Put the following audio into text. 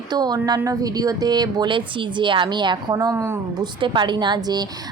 তো অন্যান্য ভিডিওতে বলেছি যে আমি এখনও বুঝতে পারি না যে।